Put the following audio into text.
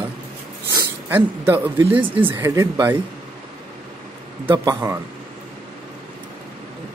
And the village is headed by the Pahan.